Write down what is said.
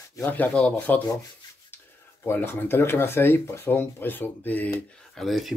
Gracias a todos vosotros. Pues los comentarios que me hacéis, pues son, pues eso, de agradecimiento.